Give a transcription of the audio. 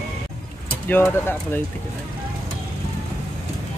យកទៅដាក់ប្លៃតិច។